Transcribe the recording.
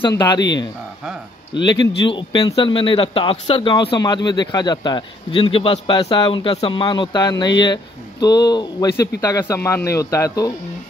पेंशनधारी हैं। हाँ। लेकिन जो पेंशन में नहीं रखता, अक्सर गांव समाज में देखा जाता है जिनके पास पैसा है उनका सम्मान होता है, नहीं है तो वैसे पिता का सम्मान नहीं होता है। तो।